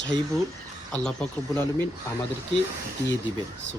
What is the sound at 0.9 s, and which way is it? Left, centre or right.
Speech, centre.